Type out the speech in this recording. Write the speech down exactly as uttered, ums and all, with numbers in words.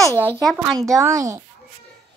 I kept on dying.